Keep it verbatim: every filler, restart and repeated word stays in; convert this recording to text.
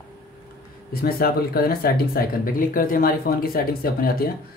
इसमें से आपको क्लिक कर देना सेटिंग्स आइकन पे। क्लिक करते हैं हमारी फ़ोन की सेटिंग्स से ओपन आती है।